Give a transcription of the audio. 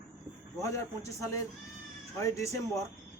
2025 সালের 6 ডিসেম্বর।